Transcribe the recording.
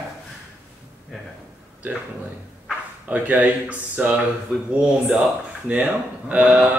Yeah. Definitely. Okay, so we've warmed up now. Oh, wow.